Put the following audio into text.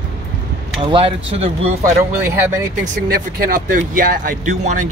My ladder to the roof. I don't really have anything significant up there yet. I do want to